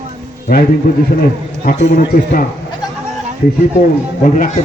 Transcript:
Writing পজিশনে আক্রমণের চেষ্টা, সেই শিপন বলটি রাখতে।